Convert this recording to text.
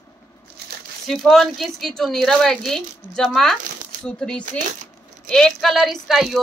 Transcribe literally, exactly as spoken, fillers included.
Chiffon की इसकी चुन्नी रहेगी जमा सुथरी सी। एक कलर इसका यो।